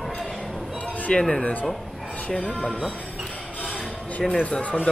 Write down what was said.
CNN에서? CNN 맞나? CNN에서 선정.